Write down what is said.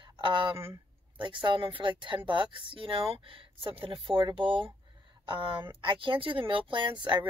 Like selling them for like 10 bucks, you know, something affordable. I can't do the meal plans. I